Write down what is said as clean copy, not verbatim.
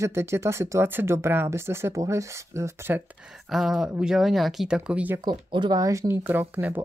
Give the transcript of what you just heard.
Že teď je ta situace dobrá, abyste se pohli vpřed a udělali nějaký takový jako odvážný krok nebo